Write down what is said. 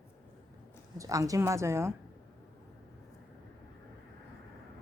아주 앙증맞아요.